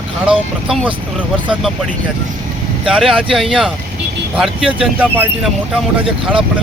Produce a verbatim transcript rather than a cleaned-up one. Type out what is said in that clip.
ખાડાઓ પ્રથમ વસ- વરસાદમાં પડી ગયા છે, ત્યારે આજે અહીંયા ભારતીય જનતા પાર્ટીના મોટા મોટા જે ખાડા પડેલા.